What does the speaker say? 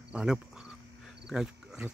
Аны.